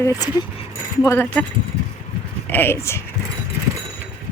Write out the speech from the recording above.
গেছে বলাটা। এই যে।